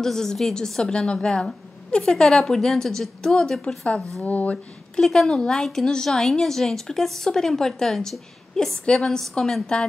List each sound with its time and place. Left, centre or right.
0.0 s a woman's voice: centre; by 4.6 s left
5.0 s a woman's voice: centre